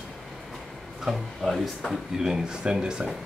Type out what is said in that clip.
Come, you can stand this side.